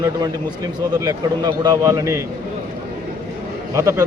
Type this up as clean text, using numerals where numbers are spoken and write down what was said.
ఉన్నటువంటి ముస్లిం సోదరులు ఎక్కడున్నా కూడా వాళ్ళని మత